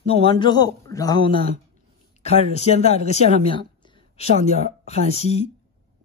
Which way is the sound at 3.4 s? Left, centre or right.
Centre.